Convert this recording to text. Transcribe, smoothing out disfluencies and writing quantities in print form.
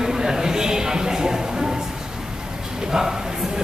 Ini.